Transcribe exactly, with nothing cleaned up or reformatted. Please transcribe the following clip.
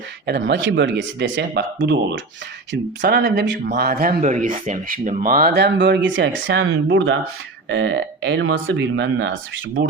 Ya da maki bölgesi dese bak bu da olur. Şimdi sana ne demiş? Maden bölgesi demiş. Şimdi maden bölgesi yani sen burada e, elması bilmen lazım. İşte burada.